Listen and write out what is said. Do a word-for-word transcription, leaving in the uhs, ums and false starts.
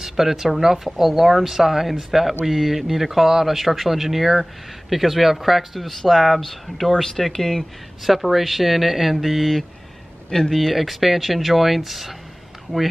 But it's enough alarm signs that we need to call out a structural engineer because we have cracks through the slabs, door sticking, separation in the in the expansion joints. We